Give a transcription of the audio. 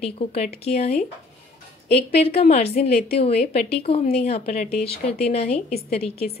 को कट किया है। एक पैर का मार्जिन लेते हुए पट्टी को हमने यहाँ पर अटैच कर देना है इस तरीके से।